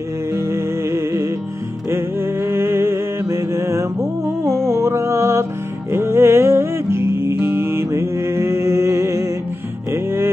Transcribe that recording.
Эмэгэн бурат эжимен.